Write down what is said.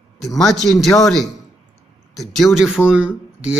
The much enduring, the dutiful, the